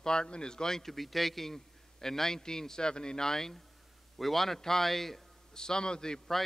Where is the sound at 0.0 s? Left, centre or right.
Centre.